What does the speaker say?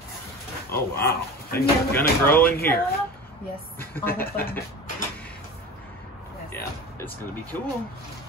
Oh wow, things are gonna grow in here. Yes, all the fun. Yes. Yeah, it's gonna be cool.